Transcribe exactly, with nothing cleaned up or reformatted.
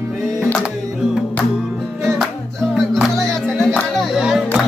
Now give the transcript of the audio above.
मेरो। कसैलाई याद छैन गाना यार।